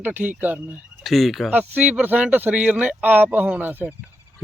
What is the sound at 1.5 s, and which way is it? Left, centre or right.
Speech, right.